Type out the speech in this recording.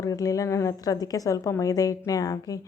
ಇರಲಿಲ್ಲ ನನ್ನ ಹತ್ರ, ಅದಕ್ಕೆ ಸ್ವಲ್ಪ ಮೈದಾ ಹಿಟ್ಟನ್ನೇ ಹಾಕಿ.